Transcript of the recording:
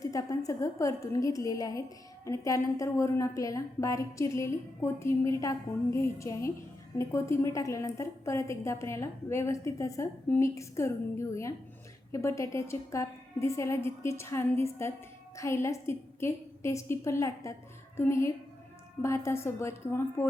तिथं आपण सगळं परतून घेतलेले आहेत आणि त्यानंतर वरून आपल्याला बारीक चिरलेली कोथिंबीर टाकून घ्यायची आहे आणि कोथिंबीर टाकल्यानंतर परत एकदा आपण याला व्यवस्थित असं मिक्स करून घेऊया. हे बटाट्याचे काप दिसायला जितके छान दिसतात, खायलाच तितके टेस्टी पण लागतात. तुम्ही हे भातासोबत किंवा पोळी.